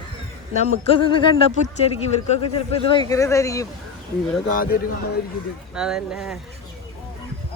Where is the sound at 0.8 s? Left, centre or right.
Left.